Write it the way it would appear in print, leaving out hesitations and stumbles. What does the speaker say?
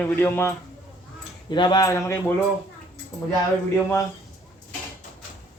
વિડીયોમાં. હીરાબા, તમે કંઈ બોલો તો મજા આવે વિડીયોમાં.